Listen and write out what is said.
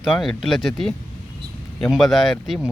8,80,000.